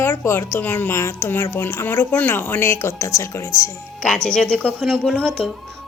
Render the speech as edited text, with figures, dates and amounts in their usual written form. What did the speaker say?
পর তোমার মা, তোমার বোন আমার উপর না অনেক অত্যাচার করেছে। কাজে যদি কখনো ভুল হতো।